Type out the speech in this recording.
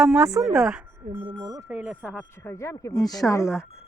Almasın da. Ömrüm olursa öyle sahip çıkacağım ki bu İnşallah.